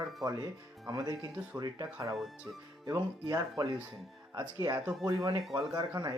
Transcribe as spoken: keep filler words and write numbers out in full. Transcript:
ফলে আমাদের কিন্তু শরীরটা খারাপ হচ্ছে। এবং এয়ার পলিউশন, আজকে এত পরিমাণে কলকারখানা।